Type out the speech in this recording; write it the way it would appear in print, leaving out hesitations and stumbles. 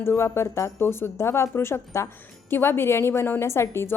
वापरता तो सुद्धा वापरू शकता किंवा बिर्याणी बनवण्यासाठी जो.